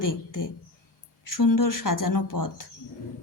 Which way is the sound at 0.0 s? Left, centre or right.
Left.